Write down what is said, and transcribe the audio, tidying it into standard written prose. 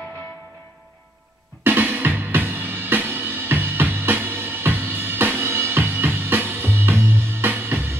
(no speech)